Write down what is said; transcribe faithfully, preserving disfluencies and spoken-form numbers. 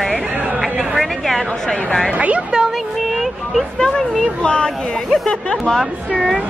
I think we're gonna get, I'll show you guys. Are you filming me? He's filming me vlogging. Lobster.